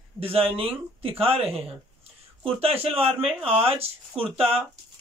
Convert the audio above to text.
Designing दिखा रहे हैं। कुर्ता शलवार में आज कुर्ता।